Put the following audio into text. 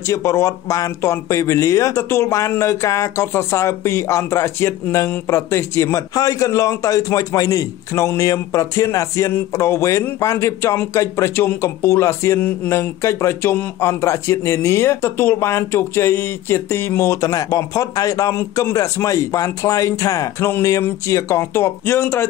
ជាពលរដ្ឋបានទាន់ពេលវេលាទទួលបាននៅការកោតសរសើរពីអន្តរជាតិនិងប្រទេសជាមិត្ត។ ហើយកន្លងទៅថ្មីៗនេះ ក្នុងនាមប្រធានអាស៊ានប្ដូរវេន បានរៀបចំកិច្ចប្រជុំកំពូលអាស៊ាននិងកិច្ចប្រជុំអន្តរជាតិនានា ទទួលបានជោគជ័យជាទីមោទនៈបំផុត។ ឯកឧត្តមកឹមរស្មីបានថ្លែងថា ក្នុងនាមជាកងទ័ពយើងត្រូវ